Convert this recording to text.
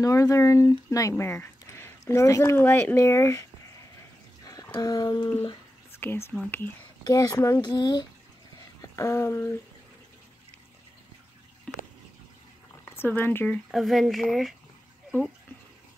Northern Nightmare. Northern Lightmare. It's Gas Monkey. Gas Monkey. It's Avenger. Avenger. Oh.